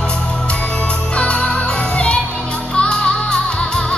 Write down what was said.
Oh,